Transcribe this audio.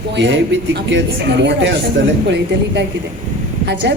हेंय बी तितकेंच मोठें आसतलें. पळयतली काय कितें हाच्या.